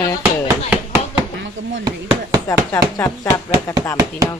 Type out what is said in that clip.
เขิน มันก็ม่วนเลยอีก สับสับสับสับแล้วก็ตำพี่น้อง